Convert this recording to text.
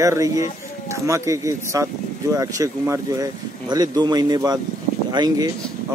रहिए, धमाके के साथ जो अक्षय कुमार जो है भले 2 महीने बाद आएंगे।